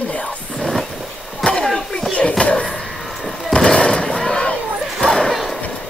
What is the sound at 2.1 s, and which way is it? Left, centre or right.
Speech, left.